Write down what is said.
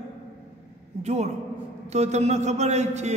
જોડ. તો તમને ખબર જ છે.